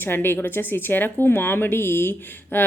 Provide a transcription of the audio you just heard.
ఇక్కడ వచ్చేసి చెరకు, మామిడి.